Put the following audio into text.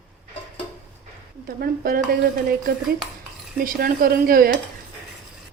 आता आपण परत एकदा त्याला एकत्रित मिश्रण करून घेऊयात.